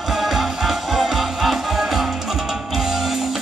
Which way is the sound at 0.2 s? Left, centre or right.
Centre.